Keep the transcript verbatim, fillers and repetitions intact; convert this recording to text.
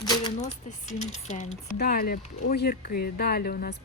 дев'яносто сім центів. Далі огірки. Далі у нас.